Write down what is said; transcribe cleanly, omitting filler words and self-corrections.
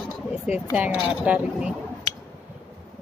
Suca ngotor ini.